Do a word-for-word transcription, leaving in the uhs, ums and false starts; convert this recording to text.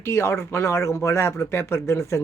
Tea order பண்ணால் வழக்கம் போல். அப்புறம் பேப்பர் தினத்தந்தி.